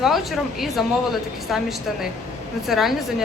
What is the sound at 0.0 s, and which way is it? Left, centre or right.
A woman's voice, centre.